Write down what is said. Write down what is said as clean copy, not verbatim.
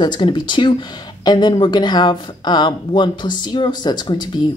That's going to be 2. And then we're going to have 1 plus 0, so that's going to be